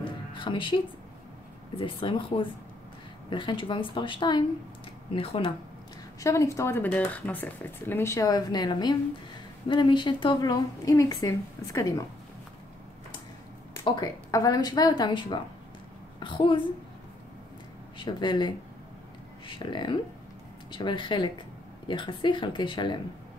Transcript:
חמישית זה 20%, ולכן תשובה מספר 2 נכונה. עכשיו אני אפתור את זה בדרך נוספת, למי שאוהב נעלמים ולמי שטוב לו עם איקסים, אז קדימה. אוקיי, אבל המשוואה היא אותה משוואה. אחוז שווה לשלם, שווה לחלק יחסי חלקי שלם.